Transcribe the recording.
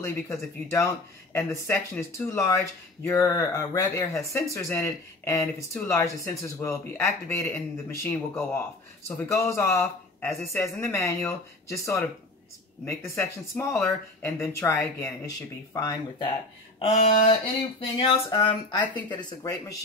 Because if you don't and the section is too large, your RevAir has sensors in it, and if it's too large, the sensors will be activated and the machine will go off. So if it goes off, as it says in the manual, just sort of make the section smaller and then try again. It should be fine with that. Anything else? I think that it's a great machine.